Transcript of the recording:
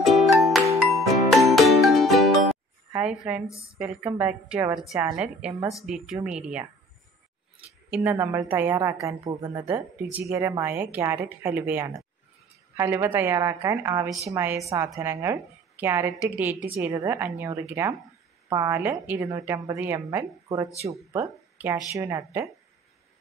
Hi friends, welcome back to our channel MSD2 Media. ഇന്ന് നമ്മൾ തയ്യാറാക്കാൻ പോകുന്നത് രുചികരമായ ക്യാരറ്റ് ഹലുവയാണ്. ഹലുവ തയ്യാറാക്കാൻ ആവശ്യമായ സാധനങ്ങൾ: ക്യാരറ്റ് ഗ്രേറ്റ് ചെയ്തത് 500 ഗ്രാം, പാല് 250 ml, കുറച്ച് ഉപ്പ്, കാഷ്യൂ നട്ട്.